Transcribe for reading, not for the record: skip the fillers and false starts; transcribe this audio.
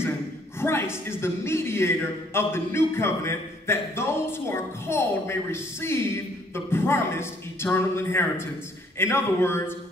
Christ is the mediator of the new covenant, that those who are called may receive the promised eternal inheritance. In other words,